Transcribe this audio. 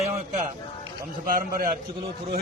యొక్క వంశపారంపర్య అర్చకులు, పురోహితులు.